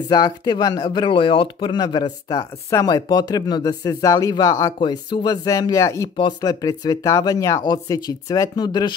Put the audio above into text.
Zahtevan, vrlo je otporna vrsta, samo je potrebno da se zaliva ako je suva zemlja i posle precvetavanja odseći cvetnu dršku.